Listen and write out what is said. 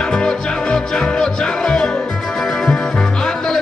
Charro, charro, charro, charro. Ándale.